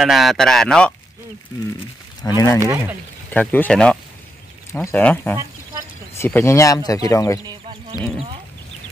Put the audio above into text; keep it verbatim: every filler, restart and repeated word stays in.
นาตลาดเนาะ อืมอันนี้นั่นอยู่เด้อชักจูใส่เนาะ เนาะใส่เนาะ สิพยายามใส่พี่น้องเลย อืม